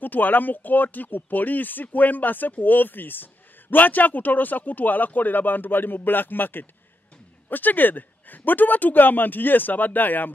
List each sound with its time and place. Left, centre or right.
0.0 s speech: left
3.7 s speech: left